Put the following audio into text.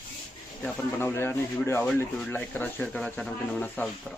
ते आपण बनवले. आणि ही व्हिडिओ आवडली तर व्हिडिओ लाईक करा, शेअर करा. चॅनलचे नवीन असाल तर.